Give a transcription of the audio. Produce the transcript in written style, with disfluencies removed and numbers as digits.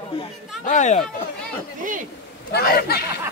Vaya.